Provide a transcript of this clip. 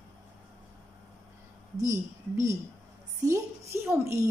D B C فيهم إيه؟